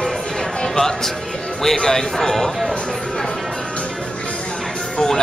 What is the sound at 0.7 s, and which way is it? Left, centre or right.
Speech, centre.